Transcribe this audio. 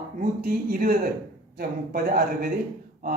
120 வரும். 30 60.